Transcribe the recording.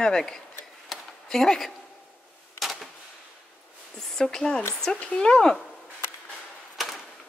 Finger weg. Finger weg. Das ist so klar, das ist so klar.